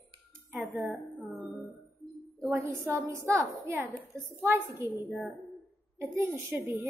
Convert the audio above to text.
At the one he sold me stuff. Yeah, the supplies he gave me. I think it should be him.